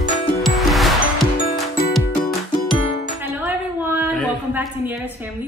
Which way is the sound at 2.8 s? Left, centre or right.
Left.